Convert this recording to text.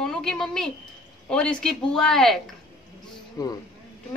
सोनू की मम्मी और इसकी बुआ है एक। तो।